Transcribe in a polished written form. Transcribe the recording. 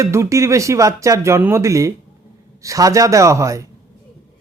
দুটির বেশি বাচ্চার জন্ম দিলে সাজা দেওয়া হয়।